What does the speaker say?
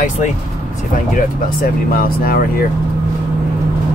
Nicely. See if I can get up to about 70 miles an hour here.